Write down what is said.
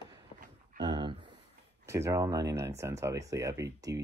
These are all 99 cents, obviously. Every